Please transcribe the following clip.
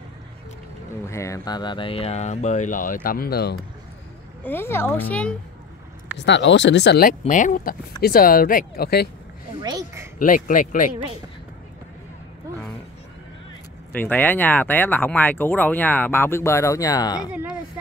Mùa hè người ta ra đây bơi lội tắm đường. Is this an ocean? It's not ocean, it's a lake, man. What the? It's a lake, okay? A lake. Lake, lake, lake. A lake. Tiền té nha, té là không ai cứu đâu nha, bao biết bơi đâu nha. There's another.